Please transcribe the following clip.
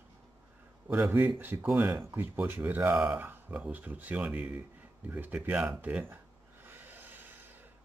Ora qui, siccome qui poi ci verrà la costruzione di queste piante,